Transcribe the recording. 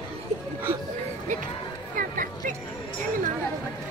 Look.